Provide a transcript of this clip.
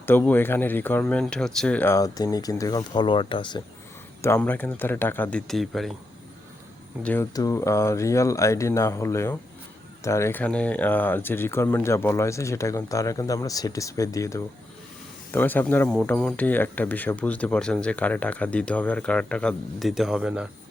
তবু এখানে রিকোয়ারমেন্ট হচ্ছে তিনি কিন্তু এখন ফলোয়ারটা আছে, তো আমরা কিন্তু তার টাকা দিতেই পারি, যেহেতু রিয়েল আইডি না হলেও তার এখানে যে রিকোয়ারমেন্ট যা বলা হয়েছে সেটা কিন্তু তারা কিন্তু আমরা স্যাটিসফাই দিয়ে দেবো। তবে আপনারা মোটামুটি একটা বিষয় বুঝতে পারছেন যে কারে টাকা দিতে হবে আর কার টাকা দিতে হবে না।